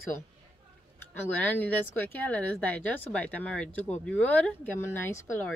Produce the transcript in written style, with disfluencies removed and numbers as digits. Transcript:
So I'm going to need this quick here, let us digest. So by the time I'm ready to go up the road, get my nice pholourie.